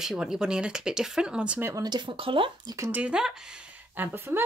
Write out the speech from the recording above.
If you want your bunny a little bit different and want to make one a different colour, you can do that. But for